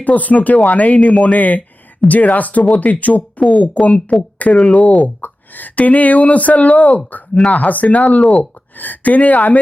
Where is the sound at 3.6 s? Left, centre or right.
Left.